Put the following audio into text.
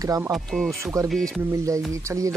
ग्राम आपको शुगर भी इसमें मिल जाएगी। चलिए।